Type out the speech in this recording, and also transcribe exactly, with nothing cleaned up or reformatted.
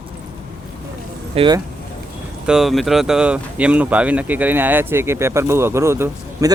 એવું તો મિત્રો, તો એમનું ભાવિ નક્કી કરીને આવ્યા છે કે પેપર બહુ અઘરું હતું. મિત્રો.